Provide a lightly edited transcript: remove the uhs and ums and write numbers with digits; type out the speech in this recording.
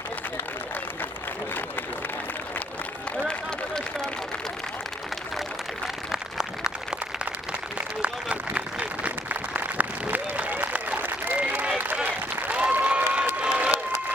Evet arkadaşlar.